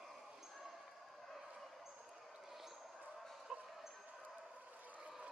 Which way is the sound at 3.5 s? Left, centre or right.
Centre.